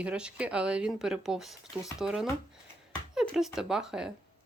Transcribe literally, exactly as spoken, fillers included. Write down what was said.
Іграшки, але він переповз в ту сторону і просто бахає.